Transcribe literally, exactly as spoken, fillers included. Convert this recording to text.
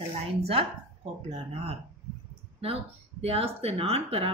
The lines are coplanar. Now they ask the non-parametric.